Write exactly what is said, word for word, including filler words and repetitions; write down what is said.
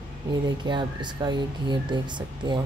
ये देखिए आप इसका ये घेर देख सकते हैं।